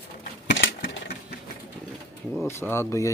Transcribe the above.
वो साथ भैया।